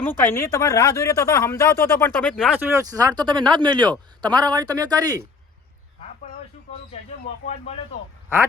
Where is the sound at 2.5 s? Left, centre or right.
Centre.